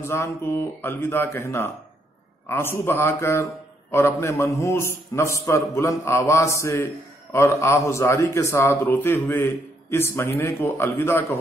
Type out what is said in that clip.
रमज़ान को अलविदा कहना, आंसू बहाकर और अपने मनहूस नफ्स पर बुलंद आवाज से और आहोज़ारी के साथ रोते हुए इस महीने को अलविदा कहो।